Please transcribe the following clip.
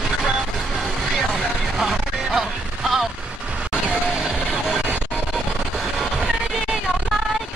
Oh.